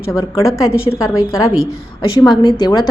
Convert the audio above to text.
यांच्यावर कडक कायदेशीर कारवाई करावी अशी मागणी देवळा.